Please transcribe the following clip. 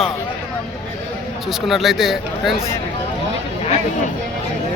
చూసుకున్నట్లయితే ఫ్రెండ్స్.